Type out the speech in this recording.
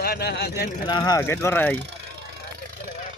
Nahagad, waray.